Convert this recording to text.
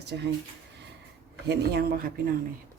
จะให้เห็นอีหยังบ่ค่ะพี่น้องนี่